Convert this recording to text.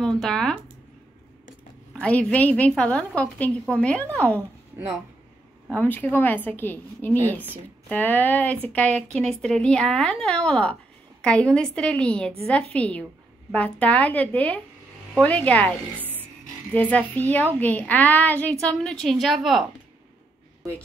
Montar. Aí vem falando qual que tem que comer ou não? Não. Aonde que começa aqui? Início. Tá, esse cai aqui na estrelinha. Ah, não, olha lá. Caiu na estrelinha. Desafio. Batalha de polegares. Desafia alguém. Ah, gente, só um minutinho, já volto.